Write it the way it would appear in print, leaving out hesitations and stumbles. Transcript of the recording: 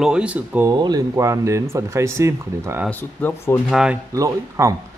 Lỗi sự cố liên quan đến phần khay sim của điện thoại Asus ROG Phone 2, lỗi hỏng.